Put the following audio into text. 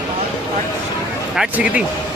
800 किती?